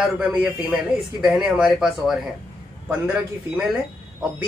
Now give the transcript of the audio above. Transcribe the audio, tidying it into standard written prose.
रुपए में ये फीमेल है। इसकी बहनें हमारे पास और हैं। 15 की फीमेल है और।